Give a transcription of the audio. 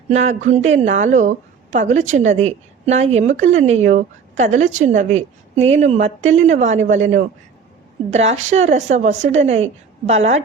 నా గుండె నాలో పగులుచున్నది, నా ఎముకలన్నీయు కదులుచున్నవి. నేను మత్తిల్లిన వాని వలెను ద్రాక్షరస వసుడనై.